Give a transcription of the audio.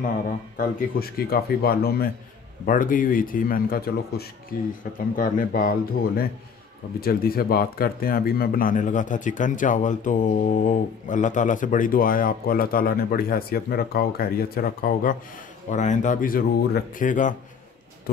बना रहा हूँ। कल की खुश्की काफ़ी बालों में बढ़ गई हुई थी, मैंने कहा चलो खुश्की ख़त्म कर लें, बाल धो लें। अभी जल्दी से बात करते हैं। अभी मैं बनाने लगा था चिकन चावल। तो अल्लाह ताला से बड़ी दुआ है आपको, अल्लाह ताला ने बड़ी हैसियत में रखा हो, खैरियत से रखा होगा और आइंदा भी ज़रूर रखेगा। तो।